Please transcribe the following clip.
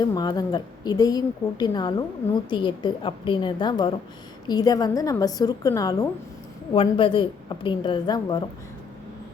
மாதங்கள். இதையும் கூட்டினாலும் 108 அப்படின்னு தான் வரும். இதை வந்து நம்ம சுருக்குனாலும் 9 அப்படின்றது தான் வரும்.